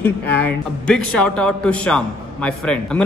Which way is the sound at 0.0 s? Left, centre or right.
Centre.